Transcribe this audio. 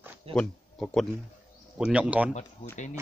Quân, có quân, quân nhộng con.